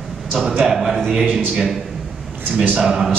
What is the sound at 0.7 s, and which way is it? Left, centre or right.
Speech, centre.